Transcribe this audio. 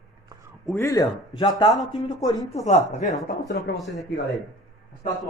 O William já tá no time do Corinthians lá, tá vendo? Vou estar mostrando pra vocês aqui, galera. As tatuagens.